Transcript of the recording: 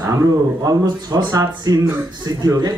हाम्रो almost 6-7 scene सिद्धियो क्या।